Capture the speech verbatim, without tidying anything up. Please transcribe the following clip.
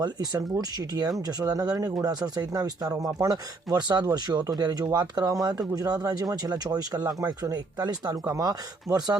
Isanpur, CTM, Jashodanagar અને ઘોડાસર સહિતના વિસ્તારોમાં પણ વરસાદ વરસ્યો હતો. ત્યારે જો વાત કરવામાં આવે તો ગુજરાત રાજ્યમાં છેલ્લા ચોવીસ કલાકમાં એકસો એકતાલીસ તાલુકામાં વરસાદ.